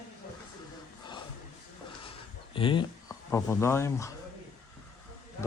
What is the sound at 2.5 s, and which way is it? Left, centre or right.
Speech, centre.